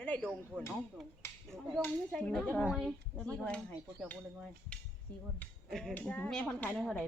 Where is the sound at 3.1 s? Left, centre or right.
Left.